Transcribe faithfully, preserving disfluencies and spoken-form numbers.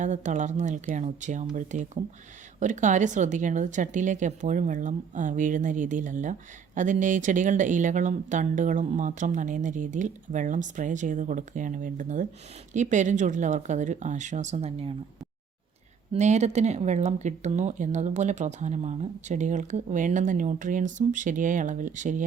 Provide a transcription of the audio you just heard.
തളർന്നു നിൽക്കുകയാണ് ഉച്ചയാകുമ്പോഴത്തേക്കും. ഒരു കാര്യം ശ്രദ്ധിക്കേണ്ടത്, ചട്ടിയിലേക്ക് എപ്പോഴും വെള്ളം വീഴുന്ന രീതിയിലല്ല, അതിന്റെ ഈ ചെടികളുടെ ഇലകളും തണ്ടുകളും മാത്രം നനയുന്ന രീതിയിൽ വെള്ളം സ്പ്രേ ചെയ്ത് കൊടുക്കുകയാണ് വേണ്ടുന്നത്. ഈ പെരും ചൂടിൽ അവർക്കതൊരു ആശ്വാസം തന്നെയാണ്. നേരത്തിന് വെള്ളം കിട്ടുന്നു എന്നതുപോലെ പ്രധാനമാണ് ചെടികൾക്ക് വേണ്ടുന്ന ന്യൂട്രിയൻസും ശരിയായ അളവിൽ ശരിയായ.